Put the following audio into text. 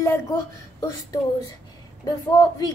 Lego stores. Before we